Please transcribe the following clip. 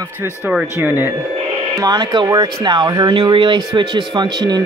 Move to a storage unit. Monica works now. Her new relay switch is functioning.